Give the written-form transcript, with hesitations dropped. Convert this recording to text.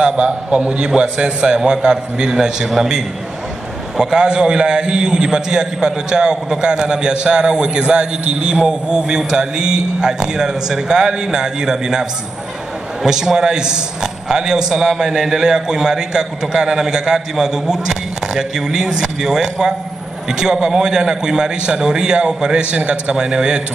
Kwa mujibu wa sensa ya mwaka 2022. Wakazi wa wilaya hii hujipatia kipato chao kutokana na biashara, uwekezaji, kilimo, uvuvi, utalii, ajira za serikali na ajira binafsi. Mheshimiwa Rais, hali ya usalama inaendelea kuimarika kutokana na mikakati madhubuti ya kiulinzi iliyowekwa, ikiwa pamoja na kuimarisha doria operation katika maeneo yetu.